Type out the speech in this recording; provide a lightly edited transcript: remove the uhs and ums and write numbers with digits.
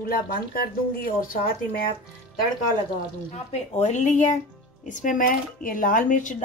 चूल्हा बंद कर दूंगी और साथ ही मैं अब तड़का लगा दूंगी। यहाँ पे ऑयल लिया है, इसमें मैं ये लाल मिर्च।